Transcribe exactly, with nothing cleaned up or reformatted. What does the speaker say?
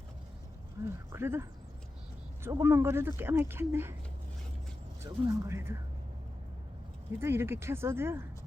아유, 그래도 조그만 거라도 꽤 많이 캤네. 조그만 거라도. 이도 이렇게 캤어도요.